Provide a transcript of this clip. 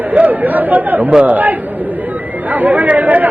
ரொம்ப.